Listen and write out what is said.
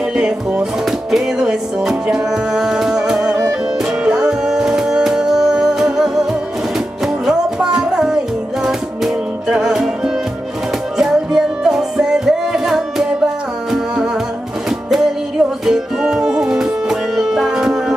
Lejos quedó eso ya. Ya. Tu ropa raídas mientras ya el viento se dejan llevar, delirios de tus vueltas.